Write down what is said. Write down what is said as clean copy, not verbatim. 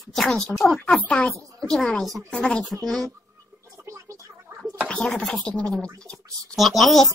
Тихонечко. О, осталось. Пиво надо еще. Взбодриться. А Серега пускай спит, не будем будить. Я здесь.